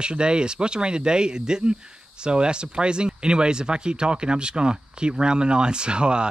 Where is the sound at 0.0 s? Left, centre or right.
Right.